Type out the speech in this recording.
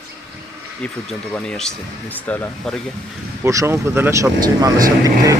এই পর্যন্ত পানি আসছে নিচতলা। তার পরশুরাম উপজেলার সবচেয়ে মাদ্রাসার দিক থেকে।